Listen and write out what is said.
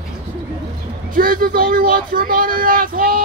Jesus only wants your money, asshole!